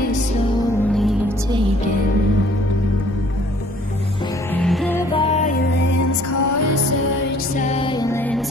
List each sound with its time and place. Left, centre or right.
4.6 s music: centre; by 5.9 s left
6.3 s music: left
7.5 s music: centre